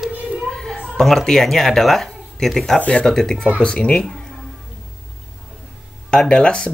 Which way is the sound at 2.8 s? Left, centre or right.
Left.